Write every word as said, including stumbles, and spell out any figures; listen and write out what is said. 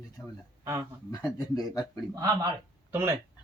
હા હા. હા, મારે. તમને.